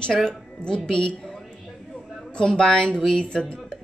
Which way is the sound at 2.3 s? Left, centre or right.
Left.